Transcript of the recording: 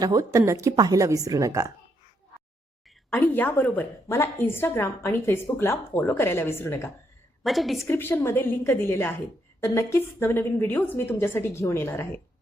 आहोत, तर नक्की पाहायला विसरू नका. आणि याबरोबर मला इंस्टाग्राम आणि फेसबुकला फॉलो करायला विसरू नका. माझ्या डिस्क्रिप्शनमध्ये लिंक दिलेल्या आहेत, तर नक्कीच नवनवीन व्हिडिओज मी तुमच्यासाठी घेऊन येणार आहे.